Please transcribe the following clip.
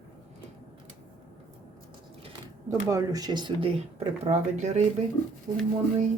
Добавлю ще сюди приправи для риби лимонної.